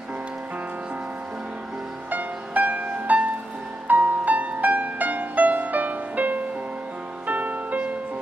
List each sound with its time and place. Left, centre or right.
2.0 s music: right